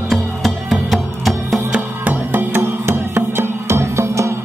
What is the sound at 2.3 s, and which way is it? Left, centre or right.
Music, right.